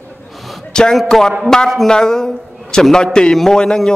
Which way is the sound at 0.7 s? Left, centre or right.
Centre.